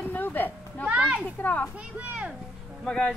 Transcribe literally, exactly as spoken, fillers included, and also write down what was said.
Move it. No, don't kick it off. Come on, guys.